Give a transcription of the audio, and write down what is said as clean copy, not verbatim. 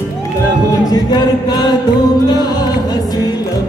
लहू जिगर का दूंगा हंसी।